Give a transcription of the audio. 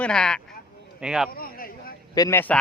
15,000 นี่ครับ เป็นแม่สาว